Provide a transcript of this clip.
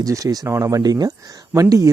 Registration ஆன வண்டிங்க. வண்டி.